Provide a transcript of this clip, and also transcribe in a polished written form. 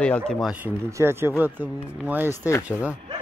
Alte mașini. Din ceea ce văd, mai este aici, da?